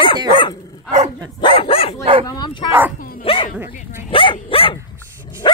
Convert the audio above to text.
Right there. Oh, just leave them. I'm trying to calm them down. We're getting ready to leave.